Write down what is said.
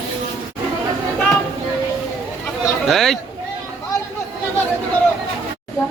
এই।